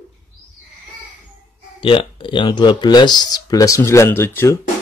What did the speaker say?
Ya, yang 12 1197.